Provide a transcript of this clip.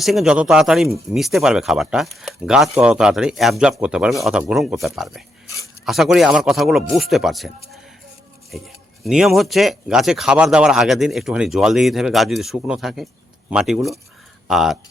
সঙ্গে যত তাড়াতাড়ি মিশতে পারবে খাবারটা, গাছ তত তাড়াতাড়ি অ্যাবজর্ব করতে পারবে অর্থাৎ গ্রহণ করতে পারবে। আশা করি আমার কথাগুলো বুঝতে পারছেন। এই যে নিয়ম হচ্ছে, গাছে খাবার দেওয়ার আগের দিন একটুখানি জল দিয়ে দিতে হবে, গাছ যদি শুকনো থাকে মাটিগুলো। আর